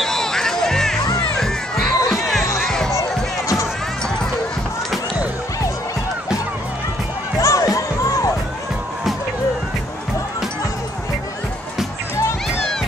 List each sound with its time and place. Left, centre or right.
0.0 s music: centre
1.4 s crowd: centre
2.1 s music: centre
2.9 s music: left
7.3 s music: left